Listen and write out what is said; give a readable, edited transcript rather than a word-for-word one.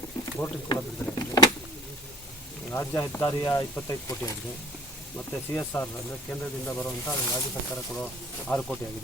ಕೋಟಿ ಕೂಡ ಬಿಡುಗಡೆ ಆಗಿದೆ. ರಾಜ್ಯ ಹೆದ್ದಾರಿಯ 25 ಕೋಟಿ ಆಗಿದೆ. ಮತ್ತು CSR ಅಂದರೆ ಕೇಂದ್ರದಿಂದ ಬರುವಂಥ ರಾಜ್ಯ ಸರ್ಕಾರ ಕೊಡೋ 6 ಕೋಟಿ ಆಗಿದೆ.